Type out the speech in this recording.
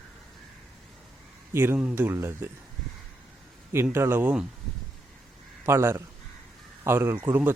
இருந்துள்ளது. இன்றளவும் பலர் அவர்கள் குடும்ப.